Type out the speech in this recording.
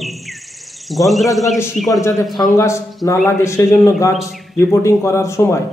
গন্ধরাজ গাছের শিকড় যাতে ফাঙ্গাস না লাগে সেজন্য গাছ রিপোর্টিং করার সময়।